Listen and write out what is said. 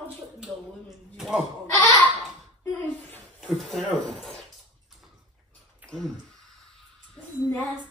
Put the lemon juice on the top. It's terrible. This is nasty.